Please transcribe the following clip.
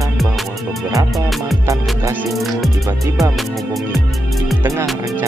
Bahwa beberapa mantan kekasihnya tiba-tiba menghubungi di tengah rencana.